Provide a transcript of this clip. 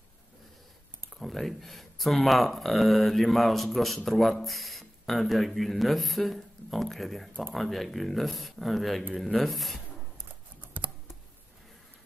Coller. ثم les marges gauche droite 1,9، donc هذه نحطها 1,9 1,9.